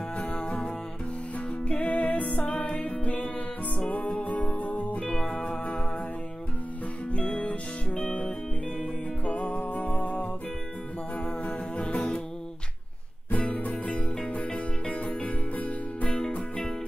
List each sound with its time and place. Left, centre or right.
0.2 s music: left
1.8 s music: left
5.0 s music: left
7.1 s music: left
9.2 s music: left
11.7 s music: left
13.5 s music: left